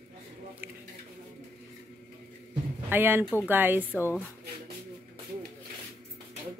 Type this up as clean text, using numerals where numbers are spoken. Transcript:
Ayan po guys, oh.